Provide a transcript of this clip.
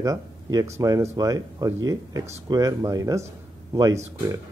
ये x minus Y और ये x square minus y square.